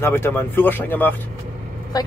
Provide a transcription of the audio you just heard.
Habe ich dann meinen Führerschein gemacht.